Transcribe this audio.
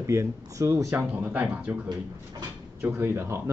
边输入相同的代码就可以了哈。那。